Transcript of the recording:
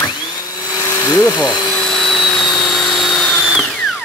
Beautiful.